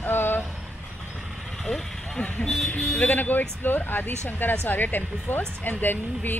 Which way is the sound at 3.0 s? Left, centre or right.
Left.